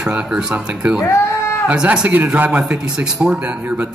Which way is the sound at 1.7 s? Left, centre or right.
Centre.